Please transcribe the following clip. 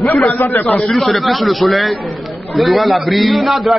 Si le centre est construit, ce n'est plus sous le soleil, il aura l'abri.